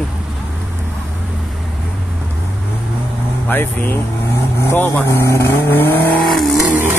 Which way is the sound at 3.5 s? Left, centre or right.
Left.